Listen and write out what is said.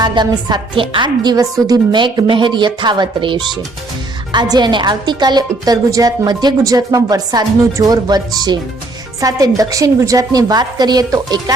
આગામી 7થી 8 દિવસ સુધી મેઘમહેર યથાવત રહેશે. આજે અને આવતીકાલે ઉત્તર ગુજરાત, મધ્ય ગુજરાતમાં વરસાદનું જોર વધશે. સાથે દક્ષિણ ગુજરાતની વાત કરીએ તો એકાદ